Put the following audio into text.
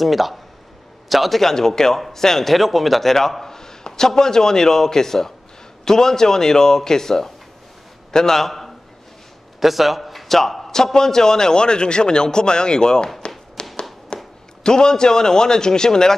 씁니다. 자, 어떻게 하는지 볼게요. 쌤, 대략 봅니다. 대략. 첫 번째 원이 이렇게 있어요. 두 번째 원이 이렇게 있어요. 됐나요? 됐어요? 자, 첫 번째 원의 원의 중심은 0,0이고요. 두 번째 원의 원의 중심은 내가